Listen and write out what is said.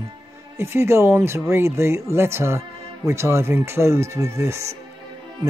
If you go on to read the letter which I've enclosed with this